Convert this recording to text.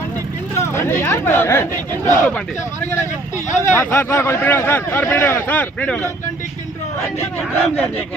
Sir sir sir, கொஞ்சம் பின்னாடி வாங்க சார். சார், பின்னாடி வாங்க சார், பின்னாடி வாங்க. கண்டிக்கின்றோம்.